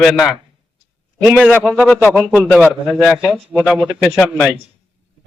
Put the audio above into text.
না। কমে যখন যাবে তখন খুলতে পারবেন। যে এখন মোটামুটি প্রেশার নাই।